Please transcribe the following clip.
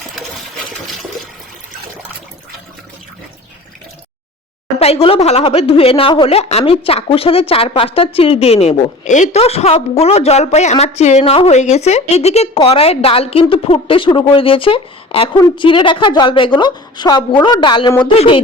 জলপাইগুলো ভালোভাবে ধুয়ে নেওয়া হলে আমি চাকুর সাথে 4-5টা চিড় দিয়ে নেব। এই তো সবগুলো জলপাই আমার চিড়ে নেওয়া হয়ে গেছে। এদিকে কড়াইয়ের ডাল কিন্তু ফুটতে শুরু করে দিয়েছে। এখন চিড়ে রাখা জলপাইগুলো সবগুলো ডালের মধ্যে দিয়ে।